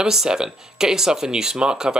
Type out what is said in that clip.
Number 7, get yourself a new smart cover.